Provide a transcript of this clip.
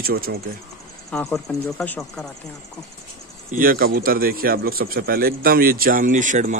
चोचों के। आंख और पंजों का शौक कराते हैं आपको। ये कबूतर देखिए आप लोग, सबसे पहले एकदम ये जामनी शेड।